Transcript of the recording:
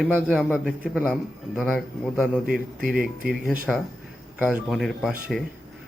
মাঝে আমরা দেখতে পেলাম ধনাগোদা নদীর তীরে তীরঘেঁষা কাশবনের পাশে।